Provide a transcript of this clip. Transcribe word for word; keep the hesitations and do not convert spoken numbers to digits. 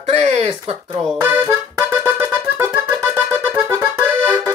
Tres, cuatro.